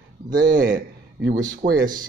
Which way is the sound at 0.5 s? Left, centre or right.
Right.